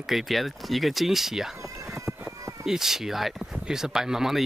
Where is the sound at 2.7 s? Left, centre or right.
Centre.